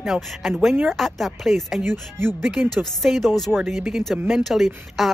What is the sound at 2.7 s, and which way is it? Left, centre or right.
Speech, centre.